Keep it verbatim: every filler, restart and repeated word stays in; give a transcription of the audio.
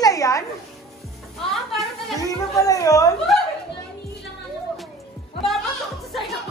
Yan? Ah, parang talaga. Hindi na pala yun? Mababasok ko sa'yo.